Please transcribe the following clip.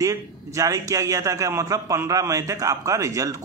Date जारी किया गया था, क्या मतलब 15 मई तक आपका रिजल्ट।